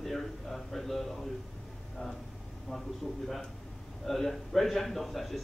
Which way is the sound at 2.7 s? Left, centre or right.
Centre.